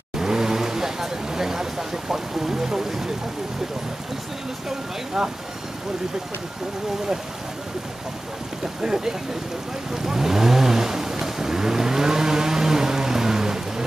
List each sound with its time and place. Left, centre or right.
0.2 s vehicle: centre
4.6 s speech: centre
8.8 s speech: centre
10.0 s vehicle: centre